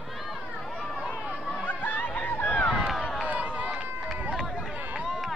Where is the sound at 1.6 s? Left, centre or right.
Left.